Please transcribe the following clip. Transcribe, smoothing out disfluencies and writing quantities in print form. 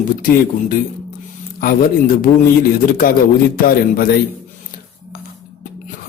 புத்தியை கொண்டு அவர் இந்த பூமியில் எதற்காக உதித்தார் என்பதை.